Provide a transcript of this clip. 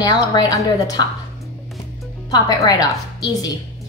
Nail right under the top. Pop it right off, easy.